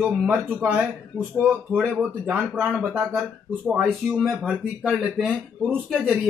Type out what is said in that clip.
जो मर चुका है उसको थोड़े बहुत जान प्राण बताकर उसको आईसीयू में भर्ती कर लेते हैं और उसके जरिए।